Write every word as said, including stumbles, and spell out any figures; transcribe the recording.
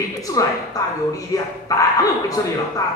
出来，大有力量，大有这里了。大。